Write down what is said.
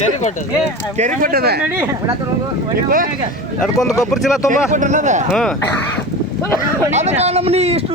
ಕೆರೆ ಕೊಟ್ಟದ. ಅದಕ್ಕೊಂದು ಗೊಬ್ಬರ ಚೀಲ ತುಂಬ. ಹಾಂ. ಅದಕ್ಕೆ ನಮ್ಮನಿ ಇಷ್ಟು.